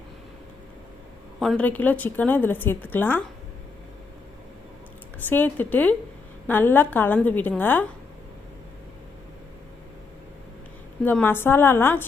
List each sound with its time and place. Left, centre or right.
1.4 s a woman's voice: centre
5.3 s a woman's voice: centre
11.0 s a woman's voice: centre